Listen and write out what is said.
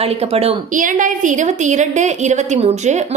அளிக்கப்படும். 2022-23.